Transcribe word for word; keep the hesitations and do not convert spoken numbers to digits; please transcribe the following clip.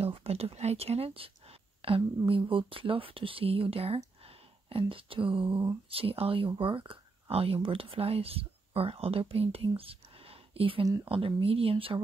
Of Butterfly Challenge. Um, we would love to see you there and to see all your work, all your butterflies or other paintings, even other mediums are.